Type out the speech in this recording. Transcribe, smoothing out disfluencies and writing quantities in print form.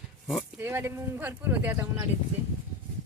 हे वाले मूंग भरपूर होते आता उन्हाळ्यातले.